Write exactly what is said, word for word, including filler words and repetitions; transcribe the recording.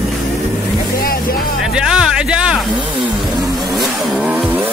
N J A, N J A.